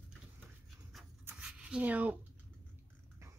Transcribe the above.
You know,